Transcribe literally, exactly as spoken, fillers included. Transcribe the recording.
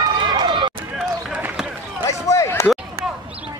Nice way. Good.